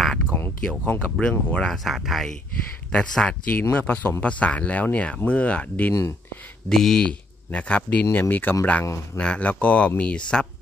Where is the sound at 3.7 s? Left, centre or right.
Left.